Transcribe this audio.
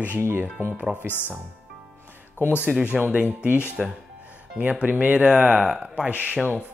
Como profissão. Como cirurgião dentista, minha primeira paixão.